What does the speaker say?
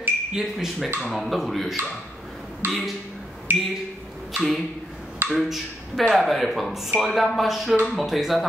70 metronomda vuruyor şu an. 1, 1, 2, 3. Beraber yapalım. Solden başlıyorum. Notayı zaten